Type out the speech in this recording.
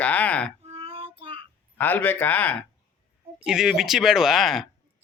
ಹಾಲು ಬೇಕಾ? ಇದು ಬಿಚ್ಚಿ ಬೇಡವಾ?